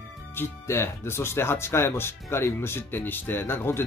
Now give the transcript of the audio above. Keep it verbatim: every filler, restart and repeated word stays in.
切って、で、そしてはちかいもしっかり無失点にして、なんか本当に。